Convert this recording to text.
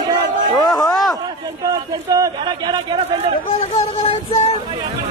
ओहो।